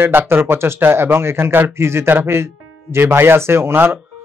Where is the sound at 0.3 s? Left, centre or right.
Right.